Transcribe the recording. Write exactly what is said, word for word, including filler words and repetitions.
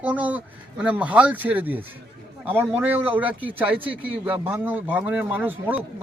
কোনো মানে হাল ছেড়ে দিয়েছে। আমার মনে হয় ওরা- ওরা কি চাইছে কি ভাঙ- ভাঙনের মানুষ মরুক।